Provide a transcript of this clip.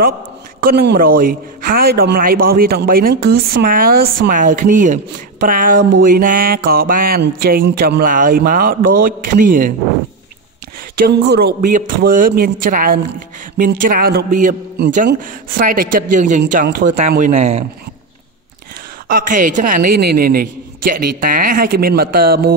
គុណនឹង100ហើយតម្លៃរបស់វាទាំង3ហ្នឹងគឺស្មើស្មើគ្នាប្រើមួយណាក៏បានចេញចម្លើយមកដូចគ្នាចឹងរបៀបធ្វើមានច្រើនរបៀបអញ្ចឹងស្រេចតែចិត្តយើងយើងចង់ធ្វើតាមមួយណា។ OK អញ្ចឹងអានេះនេះនេះនេះជាក់ data ហើយគេមាន motor។